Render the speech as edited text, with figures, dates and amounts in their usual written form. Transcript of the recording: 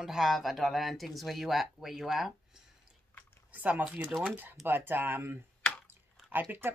Have a dollar and things where you are. Some of you don't, but I picked up.